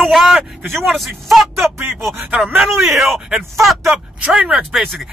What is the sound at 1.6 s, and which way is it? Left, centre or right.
Speech, right.